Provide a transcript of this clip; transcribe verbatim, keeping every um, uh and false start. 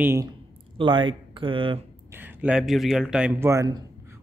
Me, like uh, LabVIEW Real-Time one.